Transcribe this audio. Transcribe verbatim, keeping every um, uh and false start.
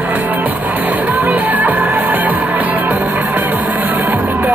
Every day.